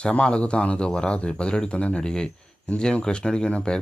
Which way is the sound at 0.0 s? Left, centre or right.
Left.